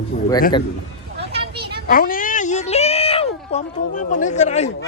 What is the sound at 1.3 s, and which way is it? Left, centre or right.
Children playing, centre.